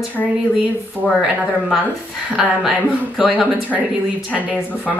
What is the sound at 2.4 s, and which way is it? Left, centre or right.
A woman's voice, centre.